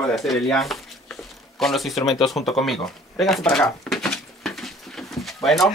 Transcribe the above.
De hacer Elian con los instrumentos junto conmigo. Vénganse para acá. Bueno.